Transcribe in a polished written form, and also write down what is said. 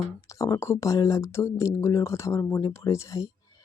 আমার খুব ভালো লাগতো, দিনগুলোর কথা আমার মনে পড়ে যায়।